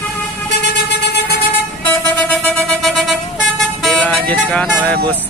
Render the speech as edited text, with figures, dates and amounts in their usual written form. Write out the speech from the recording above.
Dilanjutkan oleh bus.